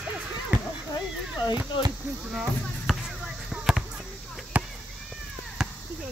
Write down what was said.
Okay, he know he pissing off.